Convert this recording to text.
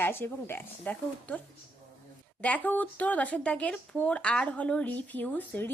Dash এবং dash. দেখো উত্তর, দেখো উত্তর 10-এর দাগের 4R হলো রিফিউজ।